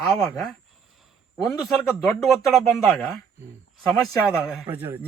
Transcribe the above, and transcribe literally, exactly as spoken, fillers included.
ಆವಾಗ ಒಂದು ಸ್ವಲ್ಪ ದೊಡ್ಡ ಒತ್ತಡ ಬಂದಾಗ, ಸಮಸ್ಯೆ ಆದಾಗ. ಪ್ರೆಷರ್.